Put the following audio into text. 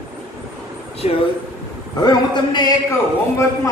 હવે હું તમને એક હોમવર્કમાં.